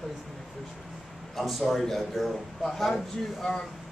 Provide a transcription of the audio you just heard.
Placing the officials? I'm sorry, Daryl. But how did you,